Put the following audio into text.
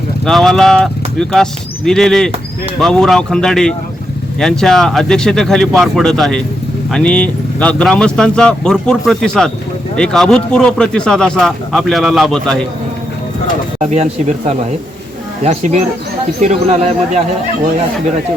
गावाला विकास दिलेले बाबूराव खंदाडे यांच्या अध्यक्षतेखाली पार पडत आहे आणि ग्रामस्थांचा भरपूर प्रतिसाद, एक अभूतपूर्व प्रतिसाद असा आपल्याला लाभत आहे. अभियान शिबिर चालू आहे. या शिबिर किती रुग्णालयामध्ये आहे व या शिबिराचे